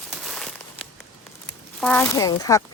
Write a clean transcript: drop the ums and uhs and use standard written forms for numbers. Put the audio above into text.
ป่าแห้งคัก